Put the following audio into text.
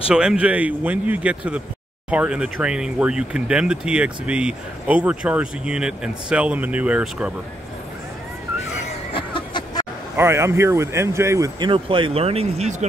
So MJ, when do you get to the part in the training where you condemn the TXV, overcharge the unit, and sell them a new air scrubber? All right, I'm here with MJ with Interplay Learning. He's going